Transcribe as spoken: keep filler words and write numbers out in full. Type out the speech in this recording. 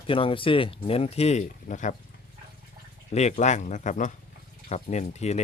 พี่น้อง FC เน้นที่นะครับ เลขล่างนะครับเนาะ ครับเน้นที่เล